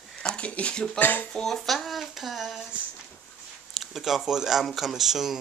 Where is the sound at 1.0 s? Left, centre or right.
Left.